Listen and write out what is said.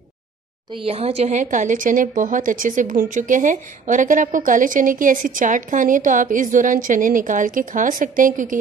तो यहाँ जो है काले चने बहुत अच्छे से भून चुके हैं। और अगर आपको काले चने की ऐसी चाट खानी है तो आप इस दौरान चने निकाल के खा सकते हैं, क्योंकि।